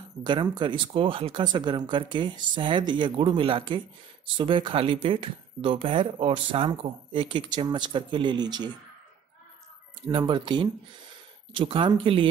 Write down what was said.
गरम कर इसको हल्का सा गरम करके शहद या गुड़ मिला के सुबह खाली पेट, दोपहर और शाम को एक एक चम्मच करके ले लीजिए। नंबर 3, जुकाम के लिए।